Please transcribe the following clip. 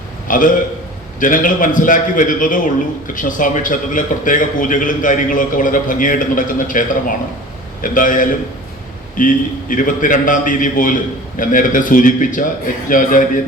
അത് ജനങ്ങൾ മനസ്സിലാക്കി വരുന്നതേ ഉള്ളൂ. കൃഷ്ണസ്വാമി ക്ഷേത്രത്തിലെ പ്രത്യേക പൂജകളും കാര്യങ്ങളൊക്കെ വളരെ ഭംഗിയായിട്ട് നടക്കുന്ന ക്ഷേത്രമാണ്. എന്തായാലും ഈ 22-ാം തീയതി പോലും ഞാൻ നേരത്തെ സൂചിപ്പിച്ച യജ്ഞാചാര്യൻ.